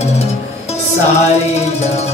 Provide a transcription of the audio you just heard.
सारे।